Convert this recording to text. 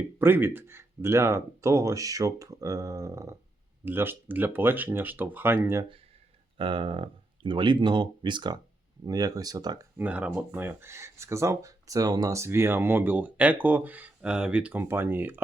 Привід для того, щоб для полегшення штовхання інвалідного візка. Ну, якось отак неграмотно я сказав. Це у нас Via Mobile Eco від компанії.